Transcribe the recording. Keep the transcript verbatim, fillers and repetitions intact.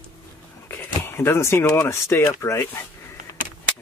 Okay, it doesn't seem to want to stay upright.